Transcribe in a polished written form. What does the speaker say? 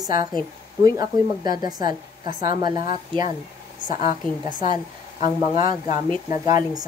Sa akin, tuwing ako'y magdadasal, kasama lahat yan sa aking dasal, ang mga gamit na galing sa